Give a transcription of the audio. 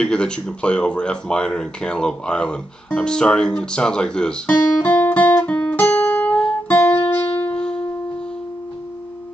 Figure that you can play over F minor in Cantaloupe Island. I'm starting, it sounds like this.